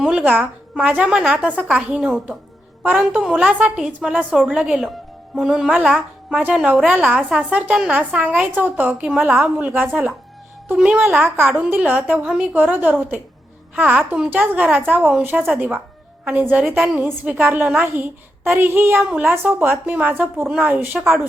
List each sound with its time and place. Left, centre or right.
0.0 s a woman's voice: centre
10.8 s a woman's voice: centre
11.0 s a woman's voice: right